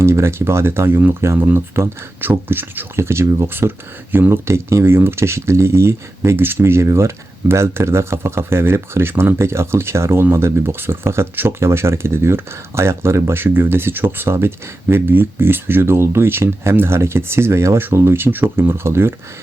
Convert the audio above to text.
Bir rakibi adeta yumruk yağmuruna tutan çok güçlü, çok yıkıcı bir boksör. Yumruk tekniği ve yumruk çeşitliliği iyi ve güçlü bir jebi var. Welter'da kafa kafaya verip kırışmanın pek akıl kârı olmadığı bir boksör. Fakat çok yavaş hareket ediyor. Ayakları, başı, gövdesi çok sabit ve büyük bir üst vücudu olduğu için hem de hareketsiz ve yavaş olduğu için çok yumruk alıyor.